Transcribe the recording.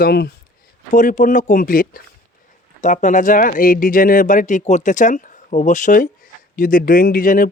একদম পরিপূর্ণ কমপ্লিট। তো আপনারা যারা এই ডিজাইনের বাড়িটি করতে চান, অবশ্যই যদি ড্রয়িং ডিজাইনের।